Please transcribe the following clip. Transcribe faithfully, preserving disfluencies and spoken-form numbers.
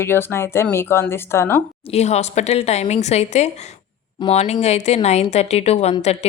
వీడియోస్ని అయితే మీకు అందిస్తాను. ఈ హాస్పిటల్ టైమింగ్స్ అయితే మార్నింగ్ అయితే nine thirty to one thirty.